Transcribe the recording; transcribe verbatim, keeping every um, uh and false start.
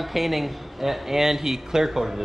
Painting, and he clear coated it.